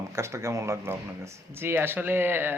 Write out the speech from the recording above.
কাজটা কেমন লাগলো আপনার কাছে? জি, আসলে।